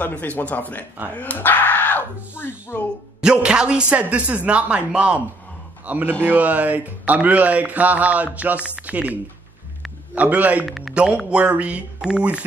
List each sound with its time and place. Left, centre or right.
0.0 s speech: left
3.2 s a man's voice: centre
10.6 s speech: centre
11.0 s a man's voice: centre